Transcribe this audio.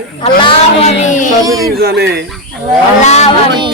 আল্লাহ আমিন। সাবির জানে। আল্লাহ আমিন।